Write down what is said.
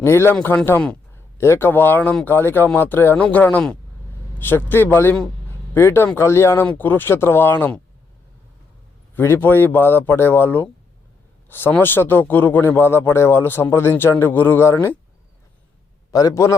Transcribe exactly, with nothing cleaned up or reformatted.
నీలం కంఠం ఏకవారణం కాళికామాత్రే అనుగ్రహణం శక్తి బలిం పీఠం కళ్యాణం కురుక్షేత్ర వాహనం. విడిపోయి బాధపడే వాళ్ళు, సమస్యతో కూరుకొని బాధపడే వాళ్ళు సంప్రదించండి గురువుగారిని. పరిపూర్ణ.